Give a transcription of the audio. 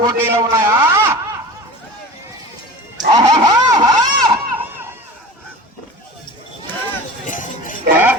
పోటీలో ఉన్నాయా? ఆహాహా!